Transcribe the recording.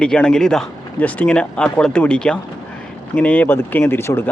പിടിക്കുകയാണെങ്കിൽ ഇതാ ജസ്റ്റ് ഇങ്ങനെ ആ കുളത്ത് പിടിക്കുക, ഇങ്ങനെ പതുക്കെ ഇങ്ങനെ തിരിച്ചു കൊടുക്കുക.